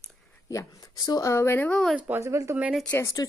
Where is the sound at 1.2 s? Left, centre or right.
Left.